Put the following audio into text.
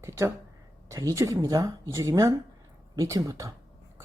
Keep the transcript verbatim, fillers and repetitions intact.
됐죠? 자, 이주기입니다. 이주기면 리튬부터.